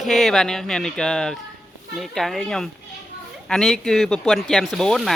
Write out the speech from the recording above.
ខេ បាទ អ្នកគ្នា នេះក៏នេះកាងអីខ្ញុំ អានេះគឺប្រពន្ធចែមសបូន។ បាទ។